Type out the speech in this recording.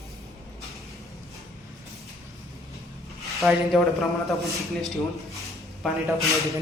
पाहिजे तेवढ्या प्रमाणात आपण थिकनेस ठेवून पाणी टाकून या ठिकाणी.